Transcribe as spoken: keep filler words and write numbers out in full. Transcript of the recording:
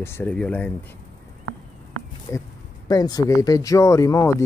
Essere violenti. E penso che i peggiori modi